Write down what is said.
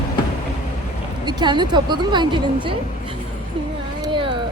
Bir kendi topladım ben gelince. Hayır.